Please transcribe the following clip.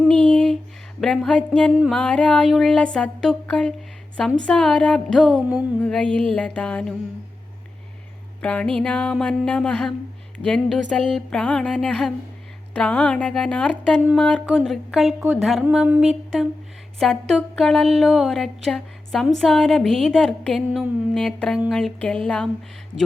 ബ്രഹ്മജ്ഞന്മാരായുള്ള സത്തുക്കൾ സംസാരാബ്ധോ മുങ്ങുകയില്ല താനും. പ്രാണിനാമന്നമഹം ജന്തുസൽ പ്രാണനഹം ത്രാണകനാർത്തന്മാർക്കു നൃക്കൾക്കു ധർമ്മം വിത്തം സത്തുക്കളല്ലോ രക്ഷ സംസാരഭീതർക്കെന്നും നേത്രങ്ങൾക്കെല്ലാം.